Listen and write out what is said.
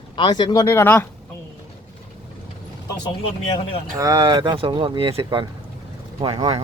เอาให้เสร็จงวดนี้ก่อนเนาะ ต้องส่งงวดเมียเขาเนี่ยก่อน เออต้องส่งงวดเมียเสร็จก่อน ห่วยห่วย